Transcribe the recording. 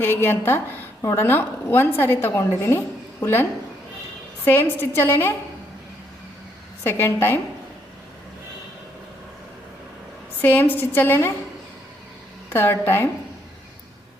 ಹೇಗೆ ಅಂತ ನೋಡೋಣ. ಒಂದು ಸಾರಿ ತೊಗೊಂಡಿದ್ದೀನಿ woollen, same ಸ್ಟಿಚ್ಚಲ್ಲೇ second time, same ಸ್ಟಿಚ್ಚಲ್ಲೇ third time.